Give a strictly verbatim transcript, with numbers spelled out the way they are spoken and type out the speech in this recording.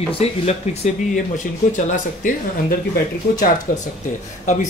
से इलेक्ट्रिक से भी ये मशीन को चला सकते हैं, अंदर की बैटरी को चार्ज कर सकते हैं। अब।